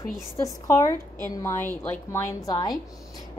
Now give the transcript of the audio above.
Priestess card in my like mind's eye.